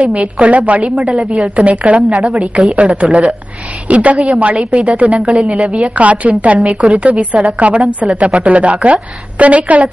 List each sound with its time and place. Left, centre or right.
0.0 s a woman's voice: right
1.1 s a woman's voice: centre
1.6 s a woman's voice: right
2.0 s a woman's voice: centre
2.6 s a woman's voice: centre
5.5 s a woman's voice: centre
5.9 s a woman's voice: right
9.4 s a woman's voice: right